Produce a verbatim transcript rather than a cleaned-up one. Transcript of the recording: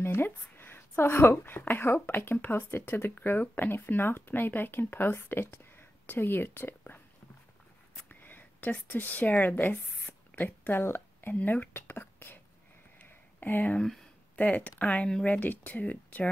Minutes. So I hope I can post it to the group, and if not, maybe I can post it to YouTube. Just to share this little notebook um, that I'm ready to journal.